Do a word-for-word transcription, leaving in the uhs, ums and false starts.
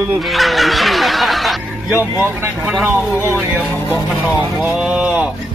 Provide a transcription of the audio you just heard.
Ya mbok nek menawa ya mbok menawa.